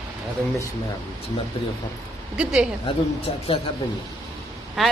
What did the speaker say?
هذا مش معهم تما prix آخر. قديه؟ هذو تاع 3 ب100.